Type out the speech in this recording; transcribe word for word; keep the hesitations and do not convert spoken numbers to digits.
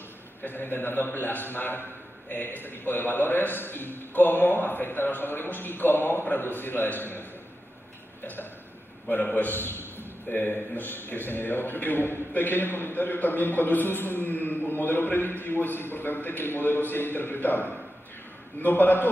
Que están intentando plasmar eh, este tipo de valores y cómo afectan a los algoritmos y cómo reducir la discriminación. Ya está. Bueno, pues, eh, no sé, ¿quieres añadir algo? Creo que un pequeño comentario también: cuando se usa un, un modelo predictivo es importante que el modelo sea interpretable. No para todos.